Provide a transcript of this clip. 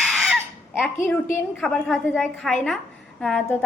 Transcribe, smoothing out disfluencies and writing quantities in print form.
একই রুটিন, খাবার খাওয়াতে যায়, খায় না। তো।